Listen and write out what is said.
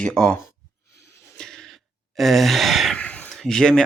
O ziemię.